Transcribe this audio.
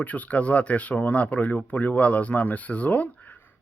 Хочу сказати, що вона полювала з нами сезон.